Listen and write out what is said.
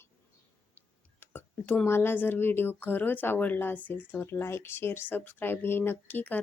तुम्हाला जर व्हिडिओ खरंच आवडला असेल तर like, share, subscribe हे नक्की करा.